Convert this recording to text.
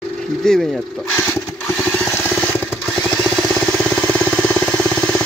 ひでえ目にあった。